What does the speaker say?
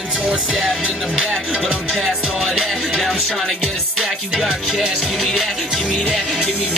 Torn, stabbed in the back, but I'm past all of that. Now I'm trying to get a stack. You got cash, give me that, give me that, give me.